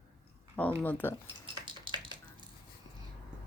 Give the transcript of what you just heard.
Olmadı.